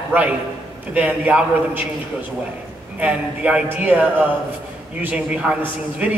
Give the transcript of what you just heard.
Right, then the algorithm change goes away. And the idea of using behind the scenes video.